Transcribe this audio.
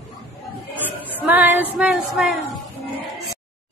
Smile, smile, smile.